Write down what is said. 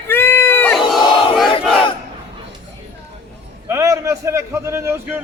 Eğer mesele kadının özgürlüğü.